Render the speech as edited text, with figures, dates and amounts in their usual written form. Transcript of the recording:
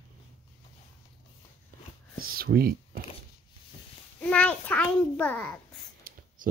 Sweet. Nighttime bugs.